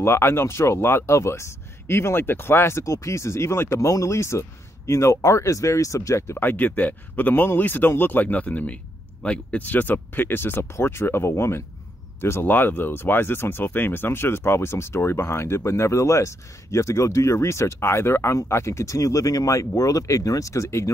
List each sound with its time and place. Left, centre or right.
0.0 s speech: left
6.4 s speech: left